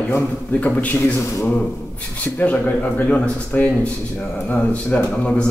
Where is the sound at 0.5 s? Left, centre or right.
Left.